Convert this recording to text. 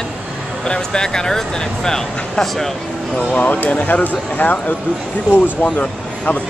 But I was back on Earth and it fell. So. Oh wow, okay. And how do people always wonder how the